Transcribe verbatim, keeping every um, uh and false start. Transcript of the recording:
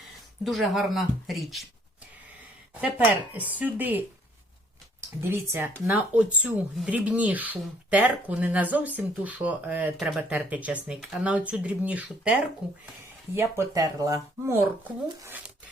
Дуже гарна річ. Тепер сюди, дивіться, на оцю дрібнішу терку, не на зовсім ту, що е, треба терти часник, а на оцю дрібнішу терку я потерла моркву.